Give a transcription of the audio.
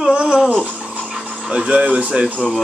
Like Joey would say from.